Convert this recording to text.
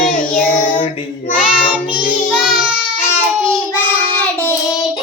You. Dear Happy birthday.